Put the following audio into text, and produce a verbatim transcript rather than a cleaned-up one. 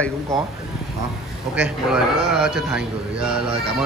Cũng có. Đó. Ok, một lời nữa chân thành gửi lời cảm ơn.